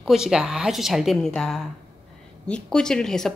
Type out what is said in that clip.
잎꽂이가 아주 잘 됩니다. 잎꽂이를 해서.